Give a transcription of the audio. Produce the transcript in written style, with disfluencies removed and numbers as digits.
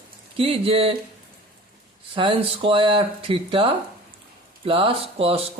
কি যে sine square theta plus cos.